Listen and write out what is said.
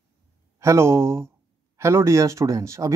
Hello dear students, अभी।